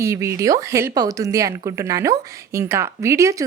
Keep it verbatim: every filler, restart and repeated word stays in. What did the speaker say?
ఈ video help అవుతుంది అనుకుంటున్నాను. ఇంకా వీడియో చూ.